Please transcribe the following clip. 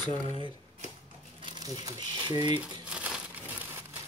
Side. Shake.